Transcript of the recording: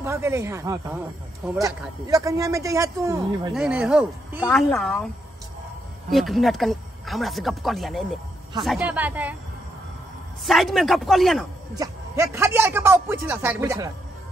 भ गेलै। हां हमरा खातिर लोकनिया में जइहा तू। नहीं नहीं हो कहलौं एक मिनट कनी हमरा से गप कर लिया ने। क्या बात है? साइड में गप कर लिया ना। जा हे खड़िया के बाबू पूछला साइड में जा।